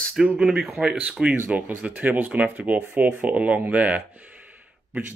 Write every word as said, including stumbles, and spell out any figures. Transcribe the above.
Still gonna be quite a squeeze though, 'cause the table's gonna have to go four foot along there, which